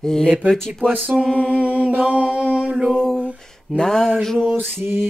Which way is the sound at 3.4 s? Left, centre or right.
Centre.